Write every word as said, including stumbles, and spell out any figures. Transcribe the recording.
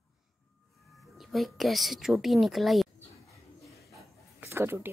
ये भाई कैसे चोटी निकला ये, किसका चोटी?